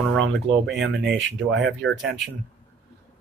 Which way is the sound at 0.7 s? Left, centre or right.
Right.